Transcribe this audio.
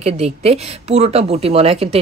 দেখতে পুরোটা বুটি মনে হয়, কিন্তু।